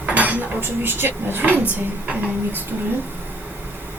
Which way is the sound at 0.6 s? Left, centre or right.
Right.